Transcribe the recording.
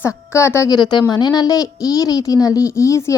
ಸಖತ್ತಾಗಿರುತ್ತೆ. ಮನೆಯಲ್ಲೇ ಈ ರೀತಿನಲ್ಲಿ ಈಸಿ.